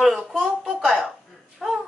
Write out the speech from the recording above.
넣고 볶아요.